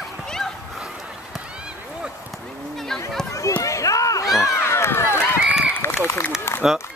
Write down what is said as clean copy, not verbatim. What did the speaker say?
Das war schon gut. Ja.